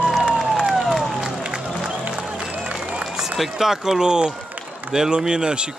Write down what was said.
Spectacolul de lumină și